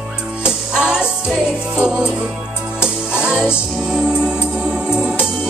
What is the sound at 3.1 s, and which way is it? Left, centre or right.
Music, right.